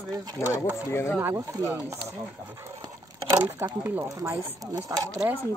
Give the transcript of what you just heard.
Na água fria, né? Na água fria, isso. Pra não ficar com pilota, mas nós tá com pressa, não.